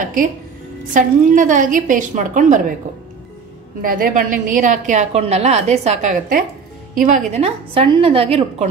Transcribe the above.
ಹಾಕಿ ಸಣ್ಣದಾಗಿ ಪೇಸ್ಟ್ ಮಾಡ್ಕೊಂಡು ಬರಬೇಕು. ಅದೇ ಬಾಣಲಿಗೆ ನೀರು ಹಾಕಿ ಹಾಕೊಂಡ್ನಲ್ಲ, ಅದೇ ಸಾಕಾಗುತ್ತೆ. ಇವಾಗ ಇದನ್ನು ಸಣ್ಣದಾಗಿ ರುಬ್ಕೊಂಡು.